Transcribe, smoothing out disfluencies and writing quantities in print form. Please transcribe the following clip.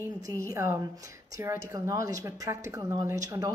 The theoretical knowledge, but practical knowledge, and